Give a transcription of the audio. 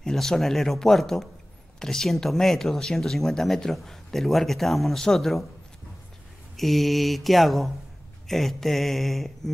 En la zona del aeropuerto, 300 metros, 250 metros del lugar que estábamos nosotros. ¿Y qué hago?